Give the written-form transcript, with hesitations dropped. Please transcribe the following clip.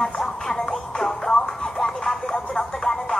척하는 네 거고 난 네 맘대로 들었다가는.